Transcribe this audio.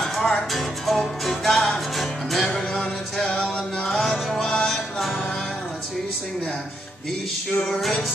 Heart, hope to die. I'm never gonna tell another white lie. Let's hear you sing now. Be sure it's